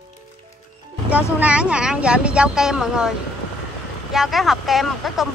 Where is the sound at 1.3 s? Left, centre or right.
Centre.